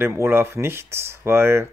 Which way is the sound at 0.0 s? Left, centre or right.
Right.